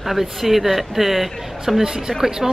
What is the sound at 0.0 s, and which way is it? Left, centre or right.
Speech, centre.